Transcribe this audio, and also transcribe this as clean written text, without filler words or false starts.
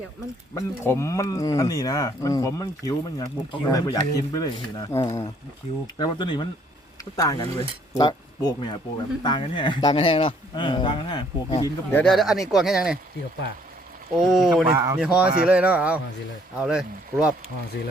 มันขมมันอันนี้นะมันขมมันขิวมันอย่างปุ๊บเขาก็เลยบ่อยากกินไปเลยทีนะ อ่า คิว แต่ว่าตัวนี้มันต่างกันเว้ยปลูกเนี่ยปลูกแบบต่างกันแฮะ ต่างกันแห้งเนาะ เออต่างกันแฮะปลูกที่ดินกับ เดี๋ยวเดี๋ยวอันนี้กวางแค่ยังนี่ ที่กับป้า โอ้นี่นี่ห่อสีเลยเนาะเอา ห้องสิเลย เอาเลยกรอบ ห้องสิเลย